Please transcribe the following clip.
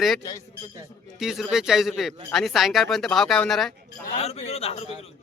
Rate 30 रुपये, 40 रुपये. आणि सायंकाळपर्यंत भाव काय होणार आहे?